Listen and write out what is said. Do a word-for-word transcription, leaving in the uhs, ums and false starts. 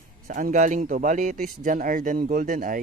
Saan galing to? Bali ito is John Arden Golden Eye.